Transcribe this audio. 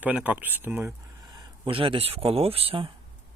Певне, кактус, думаю. Уже десь вколовся.